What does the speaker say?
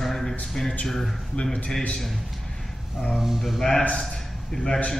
Expenditure limitation. The last election.